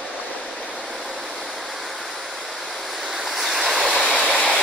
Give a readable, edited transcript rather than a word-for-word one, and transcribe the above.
(no speech)